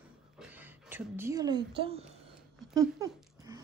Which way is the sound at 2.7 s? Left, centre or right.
Centre.